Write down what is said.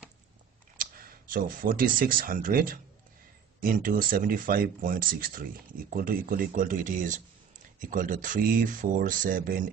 So 4600 into 75.63 equal to, equal to, equal to, it is equal to 347.